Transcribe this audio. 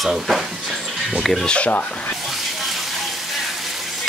So we'll give it a shot.